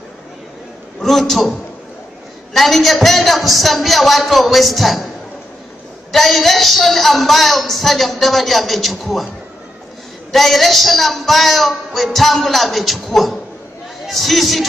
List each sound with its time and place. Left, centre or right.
1.0 s a man's voice: centre
6.1 s a man's voice: centre
10.3 s a man's voice: centre